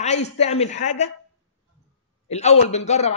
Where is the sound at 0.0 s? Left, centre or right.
Left.